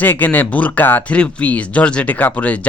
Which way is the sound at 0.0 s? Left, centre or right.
Left.